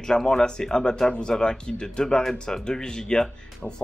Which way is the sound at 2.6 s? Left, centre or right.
Centre.